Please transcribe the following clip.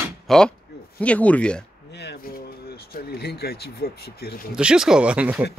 O? Niech urwie. Nie, bo szczeli linka i ci w łeb przypierdoli. To się schowam. No.